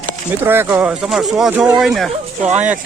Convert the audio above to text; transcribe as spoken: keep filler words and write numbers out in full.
મિત્રો, એક તમારે શો જોવો હોય ને તો અહીંયા.